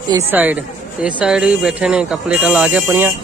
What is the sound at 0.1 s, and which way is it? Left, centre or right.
Speech, centre.